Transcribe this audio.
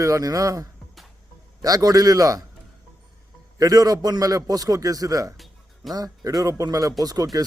ನೀನು ಯಾಕೆ ಹೊಡಿಲಿಲ್ಲ? ಯಡಿಯೂರಪ್ಪನ ಮೇಲೆ ಪೋಸ್ಕೋ ಕೇಸಿದೆ. ಯಡಿಯೂರಪ್ಪನ ಮೇಲೆ ಪೋಸ್ಕೋ ಕೇಸ್.